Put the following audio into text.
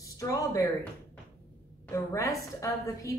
Strawberry. The rest of the people.